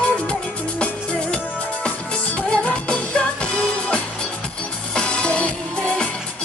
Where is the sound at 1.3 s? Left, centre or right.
Left.